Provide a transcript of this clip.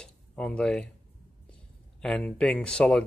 on there, and being solid.